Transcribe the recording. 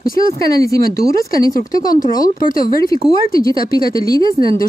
Ujësjellës Kanalizime Durrës ka nisur këtë kontroll për të verifikuar të gjitha pikat e lidhjes dhe.